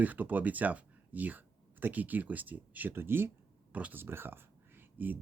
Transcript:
Той, хто пообіцяв їх в такій кількості ще тоді, просто збрехав. І